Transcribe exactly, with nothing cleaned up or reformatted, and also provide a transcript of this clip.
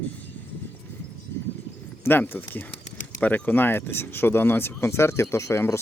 Йдемте такі, переконаєтесь щодо анонсів концертів, то, що я вам.